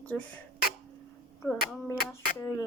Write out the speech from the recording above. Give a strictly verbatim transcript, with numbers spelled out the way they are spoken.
Dur. Durun biraz şöyle.